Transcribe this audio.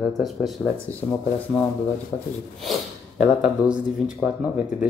Splash LED, sistema operacional Android 4G. Ela tá 12 de 24,90.